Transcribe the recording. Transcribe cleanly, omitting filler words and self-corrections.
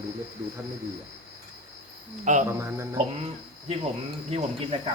ดูท่านไม่ดีอ่ะ เออ ประมาณนั้นนะ ผมที่ผมกินแต่